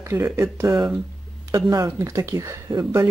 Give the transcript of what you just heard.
Это одинарных таких.